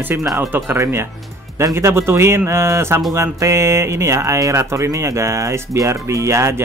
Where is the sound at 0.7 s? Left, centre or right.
Right.